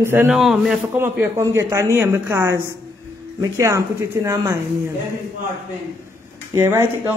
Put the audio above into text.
Him seh, no, mi haffi come up here come get a name because mi cyaan put it inna my name. Kevin Parchment. Yeah, write it down.